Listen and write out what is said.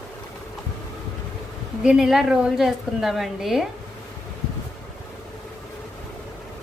దీన్ని ఇలా రోల్ చేసుకుందామండి.